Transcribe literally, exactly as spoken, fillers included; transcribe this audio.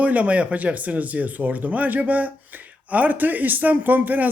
Oylama yapacaksınız diye sordu mu acaba? Artı İslam Konferansı.